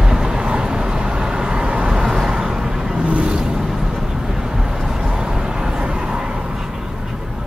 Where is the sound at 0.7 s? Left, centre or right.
Right.